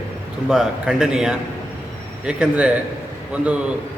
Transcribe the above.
ತುಂಬ ಖಂಡನೀಯ. ಏಕೆಂದರೆ ಒಂದು.